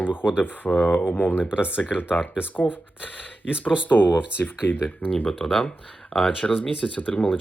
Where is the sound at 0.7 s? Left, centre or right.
Left.